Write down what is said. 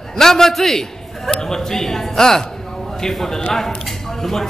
Number 3. Number 3. Ah. Okay, for the last number.